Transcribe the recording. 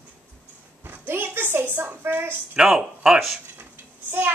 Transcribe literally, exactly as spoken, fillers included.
Do you have to say something first? No, hush. Say.